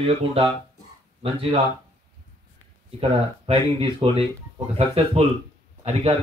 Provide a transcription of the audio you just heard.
ఇవ్వకుండా మంచిగా ఇక్కడ ట్రైనింగ్ తీసుకొని ఒక సక్సెస్ఫుల్ అధికారి.